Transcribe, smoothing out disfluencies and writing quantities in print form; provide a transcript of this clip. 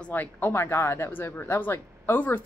Was like, oh my God, that was like over.